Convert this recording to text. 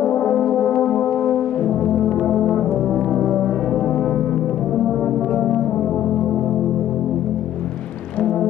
(no speech)